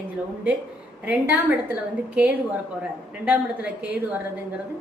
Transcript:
உண்டு. ரெண்டாம் இடத்துல வந்து கேது வர போறாரு. ரெண்டாம் இடத்துல கேது வர்றதுங்கிறது.